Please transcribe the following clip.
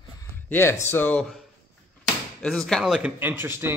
Yeah, so this is kind of like an interesting